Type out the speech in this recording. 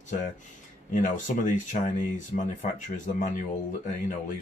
You know, some of these Chinese manufacturers, the manual, you know, leaves